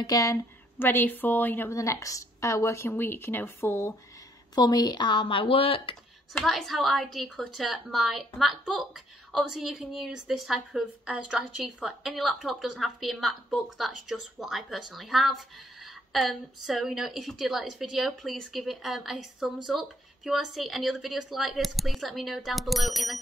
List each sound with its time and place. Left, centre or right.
0.0 s a woman's voice: left
0.7 s speech: left
1.7 s speech: left
2.9 s speech: left
4.6 s a woman's voice: left
6.3 s a woman's voice: centre
11.1 s a woman's voice: centre